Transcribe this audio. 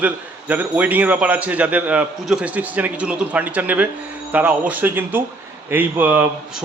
যাদের ওয়েডিংয়ের ব্যাপার আছে, যাদের পুজো ফেস্টিভ সিজনে কিছু নতুন ফার্নিচার নেবে, তারা অবশ্যই কিন্তু এই।